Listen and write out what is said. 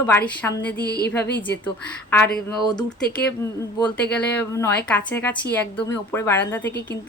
বাড়ির সামনে দিয়ে এইভাবেই যেত। আর ও দূর থেকে বলতে গেলে নয়, কাছাকাছি একদমই ওপরে বারান্দা থেকে কিন্তু।